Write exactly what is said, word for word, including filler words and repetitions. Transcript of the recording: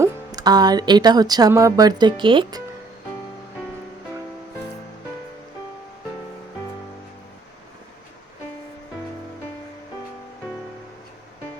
আর এটা হচ্ছে আমার বার্থডে কেক।